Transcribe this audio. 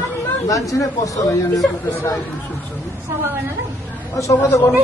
मान्छे नै पस्छ होला यहाँनिर कतै आइपुग्छ। सफा गर्नलाई? सफा त गर्नु।